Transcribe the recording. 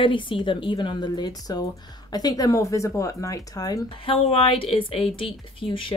Barely see them even on the lid, so I think they're more visible at night time. Hellride is a deep fuchsia.